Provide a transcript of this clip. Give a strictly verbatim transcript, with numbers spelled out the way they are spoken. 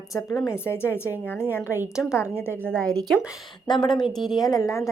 വാട്സപ്പിൽ മെസ്സേജ് അയച്ചു കഴിഞ്ഞാൽ ഞാൻ റേറ്റും പറഞ്ഞു തരുന്നതായിരിക്കും. നമ്മുടെ മെറ്റീരിയൽ എല്ലാം.